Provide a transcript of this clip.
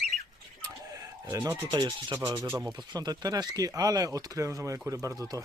No tutaj jeszcze trzeba, wiadomo, posprzątać te resztki, ale odkryłem, że moje kury bardzo to